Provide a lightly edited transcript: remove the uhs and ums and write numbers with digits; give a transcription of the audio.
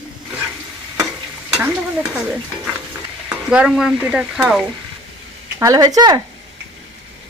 ঠান্ডা হলে খাবে, গরম গরম পিঠা খাও। ভালো হয়েছে?